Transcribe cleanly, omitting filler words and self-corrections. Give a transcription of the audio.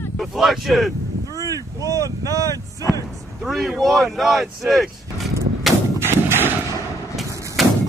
Deflection! 3196. 3196.